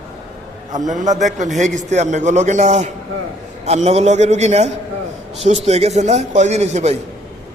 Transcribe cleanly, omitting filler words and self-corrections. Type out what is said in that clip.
আপনারা না দেখলেন হে গিস্তে আপনাকে লগে না, আপনাকে লগে রুগী না সুস্থ হয়ে গেছে না? কয়দিন হয়েছে ভাই?